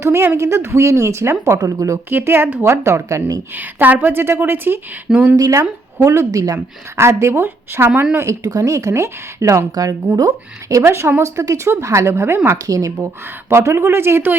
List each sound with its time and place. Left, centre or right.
0.0 s speech: right
1.5 s speech: right
2.0 s speech: right
3.5 s a woman's voice: right
5.0 s speech: centre
5.4 s speech: right
6.9 s speech: right
12.5 s speech: right
13.5 s speech: right